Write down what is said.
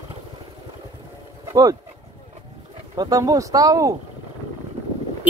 Woi. So tembus tau.